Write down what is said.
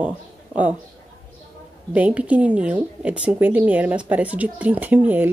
Ó, bem pequenininho, é de 50 ml, mas parece de 30 ml.